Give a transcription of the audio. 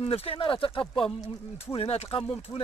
النفس، لأن راه تلقى باه مدفون هنا، تلقى مو مدفونة.